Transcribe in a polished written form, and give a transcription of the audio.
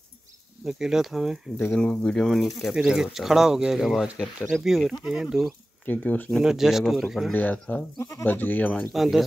अकेला था मैं, लेकिन वो वीडियो में नहीं कैप्चर होता, खड़ा हो गया, आवाज़ कैप्चर अभी हो रखे हैं दो, क्योंकि उसने कुतिया को पकड़ लिया था, बच गई हमारी। 5-10।